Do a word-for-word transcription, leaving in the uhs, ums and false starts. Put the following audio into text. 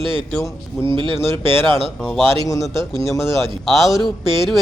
ഏറ്റവും മുൻപിലിരുന്ന ഒരു പേരാണ് വാരിയംകുന്നത്ത് കുഞ്ഞഹമ്മദ് ഹാജി. ആ ഒരു പേര്.